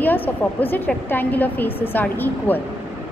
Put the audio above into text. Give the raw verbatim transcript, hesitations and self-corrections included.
Areas of opposite rectangular faces are equal.